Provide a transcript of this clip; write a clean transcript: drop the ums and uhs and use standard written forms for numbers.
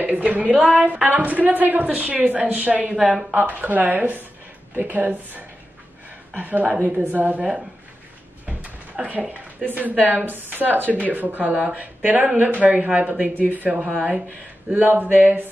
It's giving me life. And I'm just gonna take off the shoes and show you them up close because I feel like they deserve it. Okay, this is them. Such a beautiful color. They don't look very high, but they do feel high. Love this.